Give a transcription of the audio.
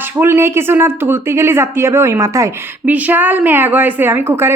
ফুল নেই কিছু না, তুলতে গেলে যাতে হবে ওই মাথায়। বিশাল ম্যাগ হয়েছে। আমি কুকারে।